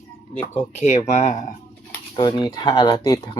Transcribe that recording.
ลิปเขาเคมากตัวนี้ทาแล้วติดทั้ง